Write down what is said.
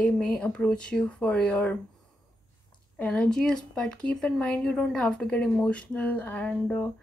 They may approach you for your energies, but keep in mind you don't have to get emotional and